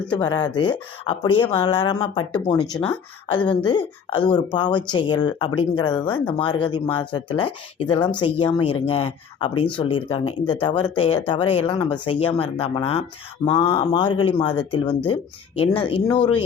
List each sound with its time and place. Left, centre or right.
0.2 s speech: centre